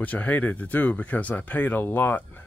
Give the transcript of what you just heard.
Which I hated to do because I paid a lot.